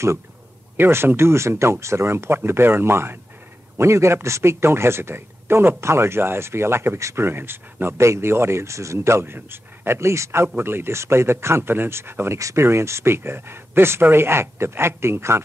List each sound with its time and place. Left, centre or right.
0.7 s speech: right
2.0 s speech: right
3.7 s speech: right
5.8 s speech: right
7.0 s speech: right
7.2 s speech: right
8.0 s speech: right
10.6 s speech: right
12.4 s speech: right
12.6 s speech: right